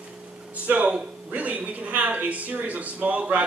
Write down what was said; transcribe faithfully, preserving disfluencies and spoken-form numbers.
So really, we can have a series of small gradual